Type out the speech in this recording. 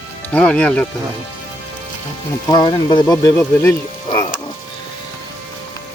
હા, ત્યાં લેતા આપણે ફાવે ને બધા બબે બબે લઈ લે.